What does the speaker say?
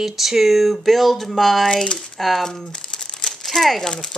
To build my tag on the front.